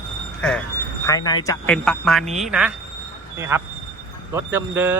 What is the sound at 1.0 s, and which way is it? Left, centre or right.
Speech, centre.